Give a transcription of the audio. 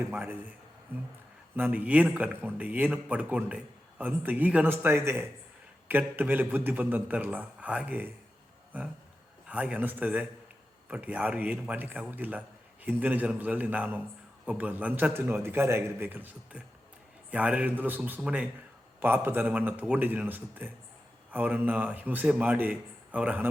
ಮಾಡಿದೆ, ನಾನು ಏನು ಕಂಡ್ಕೊಂಡೆ, ಏನು ಪಡ್ಕೊಂಡೆ ಅಂತ ಈಗ ಅನ್ನಿಸ್ತಾ ಇದೆ. ಕೆಟ್ಟ ಮೇಲೆ ಬುದ್ಧಿ ಬಂದಂತಾರಲ್ಲ, ಹಾಗೆ ಹಾಗೆ ಅನ್ನಿಸ್ತಾ ಇದೆ. ಬಟ್ ಯಾರು ಏನು ಮಾಡಲಿಕ್ಕಾಗೋದಿಲ್ಲ. ಹಿಂದಿನ ಜನ್ಮದಲ್ಲಿ ನಾನು ಒಬ್ಬ ಲಂಚ ತಿನ್ನೋ ಅಧಿಕಾರಿ ಆಗಿರಬೇಕನ್ನಿಸುತ್ತೆ. ಯಾರ್ಯಾರಿಂದಲೂ ಸುಮ್ಮನೆ ಪಾಪಧನವನ್ನು ತೊಗೊಂಡಿದ್ದೀನಿ ಅನಿಸುತ್ತೆ. ಅವರನ್ನು ಹಿಂಸೆ ಮಾಡಿ ಅವರ ಹಣ.